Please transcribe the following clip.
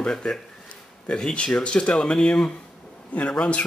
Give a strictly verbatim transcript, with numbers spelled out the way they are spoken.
About that, that heat shield. It's just aluminium, and it runs from